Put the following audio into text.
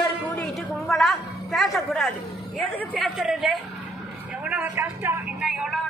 கூடிட்டு கும்பலா பேசக்கூடாது. எதுக்கு பேசுறது? எவ்வளோ கஷ்டம், இன்னும் எவ்வளோ.